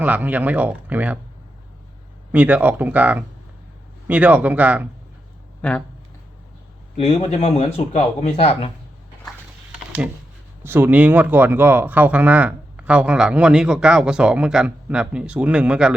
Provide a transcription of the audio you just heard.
หลังยังไม่ออกเห็นไหมครับ มีแต่ออกตรงกลาง มีแต่ออกตรงกลางนะครับ หรือมันจะมาเหมือนสูตรเก่าก็ไม่ทราบเนาะนี่สูตรนี้งวดก่อนก็เข้าข้างหน้า เข้าข้างหลังงวดนี้ก็9กับ2เหมือนกันนะครับนี่01เหมือนกันเลย